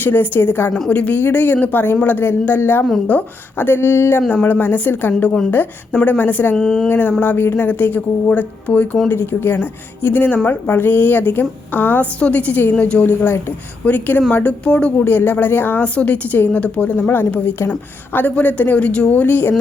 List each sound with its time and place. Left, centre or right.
0.0 s speech: left
0.9 s a woman's voice: centre
6.6 s speech: centre
6.8 s a woman's voice: left
19.2 s speech: left